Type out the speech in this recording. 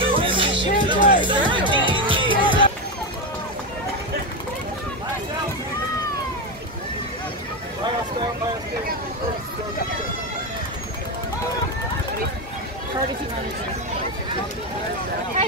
Courtesy.